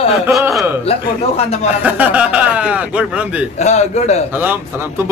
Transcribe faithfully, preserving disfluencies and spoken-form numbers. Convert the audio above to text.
لږ ورته وخانده مولانا. ګډ مړم دی. ګډ. سلام سلام. تو.